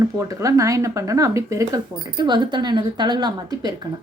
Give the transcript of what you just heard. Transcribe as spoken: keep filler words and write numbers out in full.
போட்டுக்கலாம். நான் என்ன பண்ணுறேன்னா அப்படி பெருக்கல் போட்டுட்டு வகுத்தல்னா என்னது? தலைகளாக மாற்றி பெருக்கணும்.